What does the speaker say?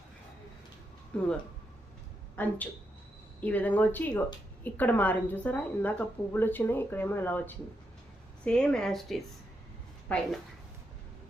ఇంగో అంచు ఈ విధంగా వచ్చి ఇగో ఇక్కడ మారింది చూసారా. ఇందాక పువ్వులు వచ్చినాయి, ఇక్కడేమో ఇలా వచ్చింది. సేమ్ యాస్టీస్ పైన.